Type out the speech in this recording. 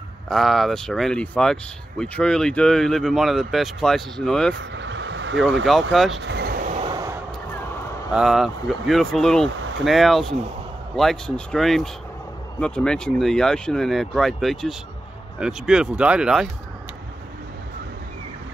Ah, the serenity, folks. We truly do live in one of the best places on earth, here on the Gold Coast. We've got beautiful little canals and lakes and streams, not to mention the ocean and our great beaches. And it's a beautiful day today.